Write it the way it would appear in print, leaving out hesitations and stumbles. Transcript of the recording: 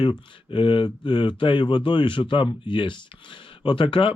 тею водою, що там є. Отака.